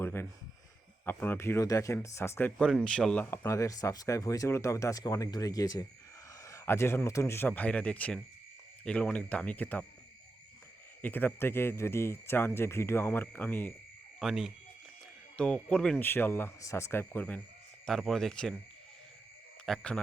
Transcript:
করবেন। আপনারা ভিডিও দেখেন, সাবস্ক্রাইব করেন, ইনশাল্লাহ আপনাদের সাবস্ক্রাইব হয়েছে বলে তবে তো আজকে অনেক দূরে গিয়েছে। আর যেসব নতুন যেসব ভাইরা দেখছেন, এগুলো অনেক দামি কিতাব। এই কিতাব থেকে যদি চান যে ভিডিও আমি আনি, তো করবেন ইনশাআল্লাহ, সাবস্ক্রাইব করবেন। তারপরে দেখছেন একখানা।